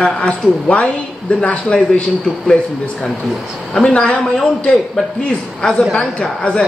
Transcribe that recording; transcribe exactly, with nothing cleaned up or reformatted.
As to why the nationalization took place in this country. Yes. I mean, I have my own take, but please, as a Yeah, banker, as a